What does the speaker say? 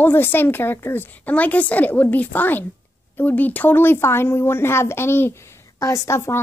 All the same characters. And like I said, it would be fine. It would be totally fine. We wouldn't have any stuff wrong.